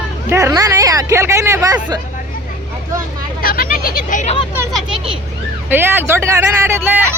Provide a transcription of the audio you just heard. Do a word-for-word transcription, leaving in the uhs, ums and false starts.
डरना नहीं, खेल ಕೈ नहीं बस. ಏ, ದೊಡ್ಡ ಗಾರ್ಡನ್ ಆಡಿದ್ಲೆ.